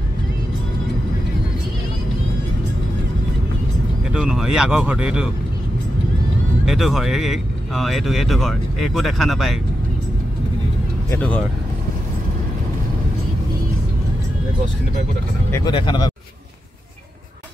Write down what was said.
এইটো নহয়, এই আগৰ ঘৰটো, এইটো ঘৰ, এইটো ঘৰ একো দেখা নাপায়। এইটো ঘৰ গছখিনিৰ পৰা একো দেখা নাপায়। একো দেখা নাপায়।